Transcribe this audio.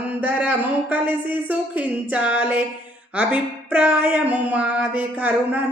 అందరము కలిసి సుఖించాలే అభిప్రాయము మాది కరుణ.